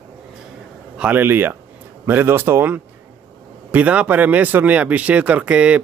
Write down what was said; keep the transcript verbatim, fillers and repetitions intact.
Hallelujah. मेरे दोस्तों, पिता परमेश्वर ने अभिषेक करके।